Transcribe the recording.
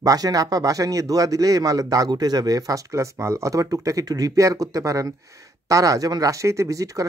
বাসায় আপা বাসায় নিয়ে দোয়া দিলে এই মালের দাগ উঠে যাবে, ফার্স্ট ক্লাস মাল, অথবা টুকটাক একটু রিপেয়ার করতে পারেন। তারা যেমন রাজশাহীতে ভিজিট করার।